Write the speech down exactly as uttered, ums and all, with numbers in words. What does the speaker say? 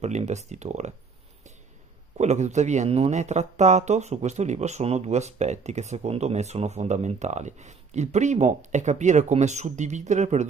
Per l'investitore. Quello che tuttavia non è trattato su questo libro sono due aspetti che secondo me sono fondamentali. Il primo è capire come suddividere il periodo.